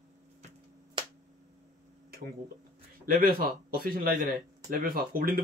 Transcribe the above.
경고. 레벨 4 어쌔신 라이덴의 레벨 4 고블린.